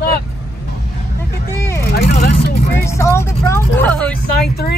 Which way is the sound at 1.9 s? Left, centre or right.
Left.